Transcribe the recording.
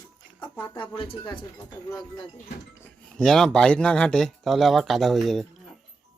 পাতা পড়েছে গাছের পাতা গুঁড়া গুঁড়া দেবে। যেন বাহির না ঘাঁটে, তাহলে আবার কাদা হয়ে যাবে।